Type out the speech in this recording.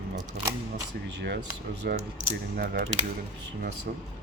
Bakalım nasıl bir cihaz, özellikleri neler, görüntüsü nasıl.